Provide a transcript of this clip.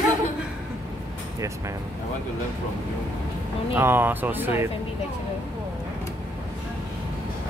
Yes, ma'am. I want to learn from you. No need. Oh, so I'm not sweet. F&B lecturer.